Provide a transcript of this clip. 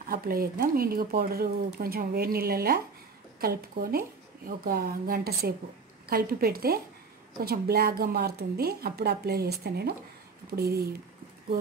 Apply చేద్దాం. IndiGo powder కొంచెం వేడి నీళ్ళల్లో కలుపుకొని ఒక గంట సేపు కలిపి పెడితే కొంచెం బ్లాక్గా మారుతుంది. అప్పుడు అప్లై చేస్తాను నేను. ఇప్పుడు ఇది.